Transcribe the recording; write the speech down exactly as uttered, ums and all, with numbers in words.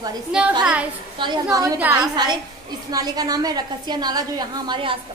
No, सारे सारे हल्द्वानी में तबाही सारे। इस नाले का नाम है रकसिया नाला, जो यहाँ हमारे आस।